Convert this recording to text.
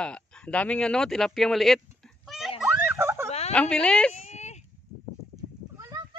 Daming ano, tilapia maliit. Ang bilis!